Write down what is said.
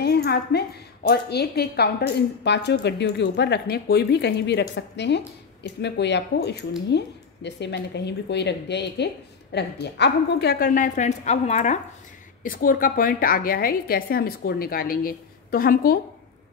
हैं हाथ में और एक एक काउंटर इन पांचों गड्डियों के ऊपर रखने, कोई भी कहीं भी रख सकते हैं, इसमें कोई आपको इशू नहीं है। जैसे मैंने कहीं भी कोई रख दिया, एक एक रख दिया। अब हमको क्या करना है फ्रेंड्स, अब हमारा स्कोर का पॉइंट आ गया है कि कैसे हम स्कोर निकालेंगे। तो हमको